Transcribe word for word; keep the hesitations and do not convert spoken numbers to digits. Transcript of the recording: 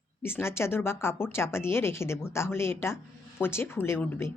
বিছনার চাদর বা কাপড় চাপা দিয়ে রেখে দেবো, তাহলে এটা পচে ফুলে উঠবে।